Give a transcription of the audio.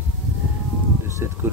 De cette